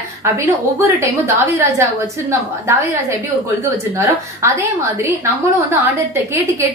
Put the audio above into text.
அப்படின்னு ஒவ்வொரு டைமும் தாவீது ராஜா வச்சிருந்த, தாவீது ராஜா எப்படி ஒரு கொள்கை வச்சிருந்தாரோ அதே மாதிரி நம்மளும் வந்து ஆண்டவர்கிட்ட கேட்டு கேட்டு.